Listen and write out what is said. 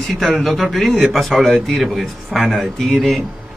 Visita al doctor Pierini y de paso habla de Tigre porque es fana de Tigre.